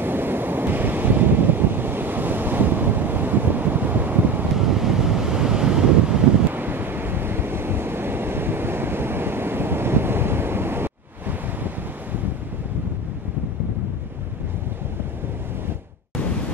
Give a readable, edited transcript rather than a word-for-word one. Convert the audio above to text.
(no speech)